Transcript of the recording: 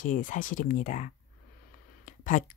사실입니다.